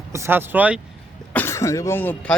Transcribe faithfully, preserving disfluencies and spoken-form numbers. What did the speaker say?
সাশ্রয় এবং।